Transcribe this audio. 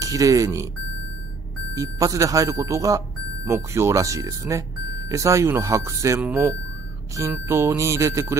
綺麗に一発で入ることが目標らしいですね。で、左右の白線も均等に入れてくれ。